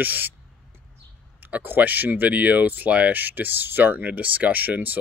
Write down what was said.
Just a question video slash just starting a discussion. So